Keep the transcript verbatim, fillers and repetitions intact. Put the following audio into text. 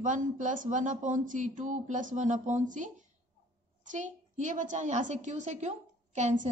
One plus one upon C two plus one upon C three, ये बचा। यहाँ से क्यू से क्यू कैंसिल।